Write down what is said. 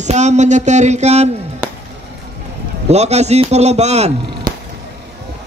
Bisa menyeterilkan lokasi perlombaan.